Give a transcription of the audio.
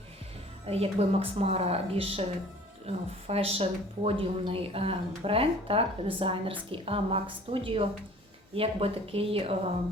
Якби Max Mara більше fashion, подіумний бренд, так, дизайнерський, а Max Studio якби такий.